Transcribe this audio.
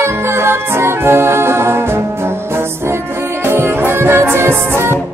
Chlapce má, stretli ich na ceste.